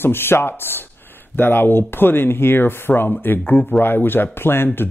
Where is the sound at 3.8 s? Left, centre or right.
Left.